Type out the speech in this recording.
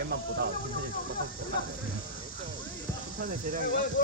만 보다 김태진 족같아서 심판의 재량이야?